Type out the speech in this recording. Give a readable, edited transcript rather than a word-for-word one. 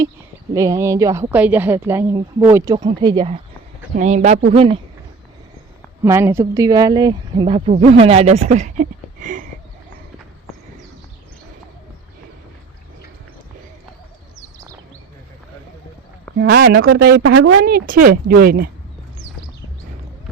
એટલે અહીંયા જો આ સુકાઈ જશે એટલે અહીંયા બહુ જ ચોખ્ખું થઈ જશે. અને અહીં બાપુ છે ને માને ધૂપ દીવા લે ને બાપુ ભેહોને આડસ કરે. હા, નકર તો એ ભાગવાની જ છે જોઈને.